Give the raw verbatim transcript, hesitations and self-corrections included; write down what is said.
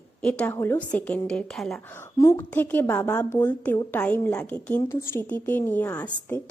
এটা হলো সেকেন্ডের খেলা। মুখ থেকে বাবা বলতেও টাইম লাগে, কিন্তু স্মৃতিতে নিয়ে আসতে।